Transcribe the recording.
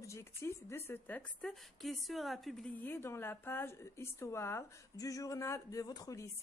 Objectif de ce texte qui sera publié dans la page Histoire du journal de votre lycée.